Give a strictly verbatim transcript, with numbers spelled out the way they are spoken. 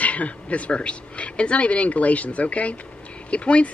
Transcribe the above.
This verse. And it's not even in Galatians, okay? He points